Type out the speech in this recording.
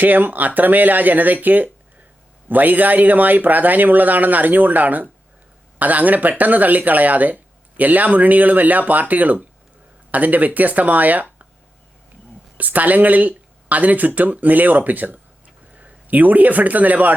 വിഷയം അത്രമേൽ ആ ജനതയ്ക്ക് വൈകാരികമായി പ്രാധാന്യമുള്ളതാണെന്ന് അറിഞ്ഞുകൊണ്ടാണ് അതങ്ങനെ പെട്ടെന്ന് തള്ളിക്കളയാതെ എല്ലാ മുന്നണികളും എല്ലാ പാർട്ടികളും അതിന്റെ വ്യത്യസ്തമായ സ്ഥലങ്ങളിൽ അതിനു ചുറ്റും നിലയുറപ്പിച്ചത്. UDF എടുത്ത നിലപാട്.